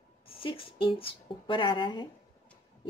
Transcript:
6 inch ऊपर आ रहा है।